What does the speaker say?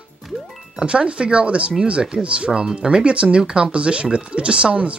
I'm trying to figure out what this music is from. Or maybe it's a new composition, but it just sounds